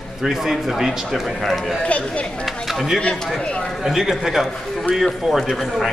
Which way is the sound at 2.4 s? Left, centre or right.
Centre.